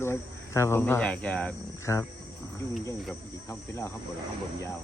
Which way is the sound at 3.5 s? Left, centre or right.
Centre.